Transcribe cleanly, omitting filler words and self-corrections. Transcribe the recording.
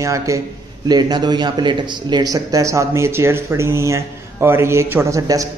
आके लेटना तो यहाँ पे लेट सकता है। साथ में ये चेयर्स पड़ी हुई हैं और ये एक छोटा सा डेस्क।